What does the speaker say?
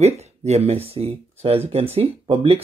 With MSc. So as you can see, public